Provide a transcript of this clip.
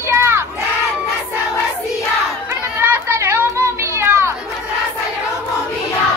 بلادنا سواسية في المدرسة العمومية. المدرسة العمومية.